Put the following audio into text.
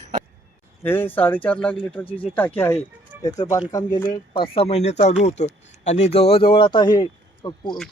हे 4.5 लाख लिटरची जी टाकी आहे, त्याचं बांधकाम गेले 5-6 महिने चालू होतं आणि जवळजवळ आता हे.